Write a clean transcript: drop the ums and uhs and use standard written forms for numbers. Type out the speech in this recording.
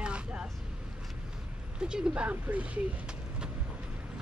Now it does. But you can buy them pretty cheap.